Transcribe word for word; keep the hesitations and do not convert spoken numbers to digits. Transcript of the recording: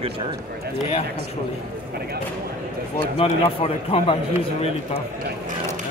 Good turn. Yeah, actually. But not enough for the comeback. He's really tough.